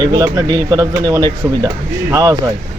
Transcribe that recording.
এগুলো আপনার ডিল করার জন্য অনেক সুবিধা, আওয়াজ হয়।